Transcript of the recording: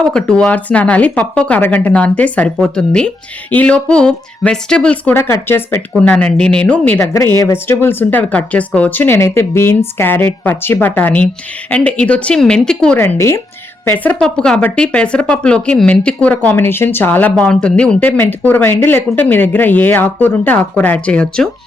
ఒక 2 అవర్స్ నానాలి. పప్పు ఒక అరగంట నానితే సరిపోతుంది. ఈలోపు వెజిటబుల్స్ కూడా కట్ చేసి పెట్టుకున్నానండి నేను. మీ దగ్గర ఏ వెజిటబుల్స్ ఉంటే అవి కట్ చేసుకోవచ్చు. నేనైతే బీన్స్, క్యారెట్, పచ్చి బఠానీ అండ్ ఇది వచ్చి మెంతి కూర అండి. పెసరపప్పు కాబట్టి పెసరపప్పులోకి మెంతి కూర కాంబినేషన్ చాలా బాగుంటుంది. ఉంటే మెంతి కూర వేయండి, లేకుంటే మీ దగ్గర ఏ ఆకుకూర ఉంటే ఆకుకూర యాడ్ చేయొచ్చు.